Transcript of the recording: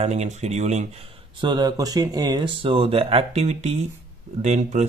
Planning and scheduling. So the question is, so the activity then